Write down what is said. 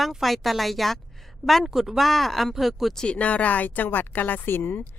บั้งไฟตะไลยักษ์ บ้านกุดว่า อำเภอกุฉินารายณ์ จังหวัดกาฬสินธุ์